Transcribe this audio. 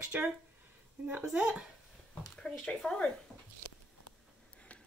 And that was it. Pretty straightforward.